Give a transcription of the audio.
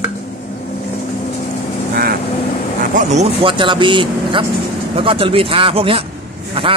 เพราะหนูมันกลัวจระบีนะครับแล้วก็จระบีทาพวกเนี้ยทา